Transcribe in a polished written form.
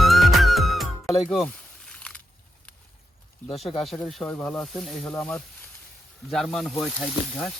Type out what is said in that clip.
আলাইকুম দর্শক, আশা করি সবাই ভালো আছেন। এই হলো আমার German white hybrid ঘাস।